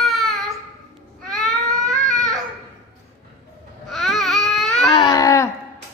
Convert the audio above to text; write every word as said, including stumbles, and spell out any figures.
Ah.